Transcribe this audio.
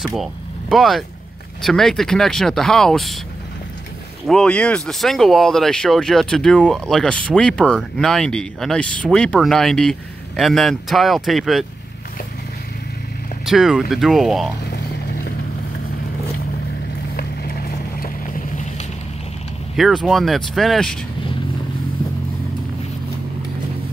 But to make the connection at the house, we'll use the single wall that I showed you to do like a sweeper 90, a nice sweeper 90, and then tile tape it to the dual wall. Here's one that's finished.